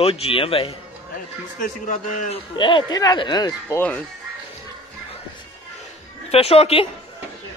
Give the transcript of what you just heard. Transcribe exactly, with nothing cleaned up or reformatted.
Todinha, velho. É, não se tem segurado. É, tem nada não, esse porra. Fechou aqui?